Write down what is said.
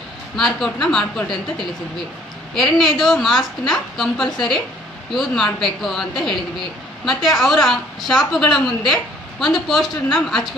ಮಾರ್ಕೌಟ್ನ ಮಾಡ್ಕೊಳ್ರಿ ಅಂತ ತಿಳಿಸಿದ್ವಿ. ಎರಡನೇದು, ಮಾಸ್ಕ್ನ ಕಂಪಲ್ಸರಿ ಯೂಸ್ ಮಾಡಬೇಕು ಅಂತ ಹೇಳಿದ್ವಿ. ಮತ್ತು ಅವರ ಶಾಪುಗಳ ಮುಂದೆ ಒಂದು ಪೋಸ್ಟರ್ನ.